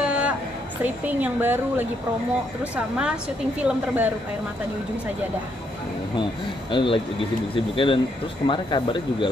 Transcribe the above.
Stripping yang baru lagi promo, terus sama syuting film terbaru Air Mata di Ujung Sajadah. Lagi sibuk-sibuknya, dan terus kemarin kabarnya juga.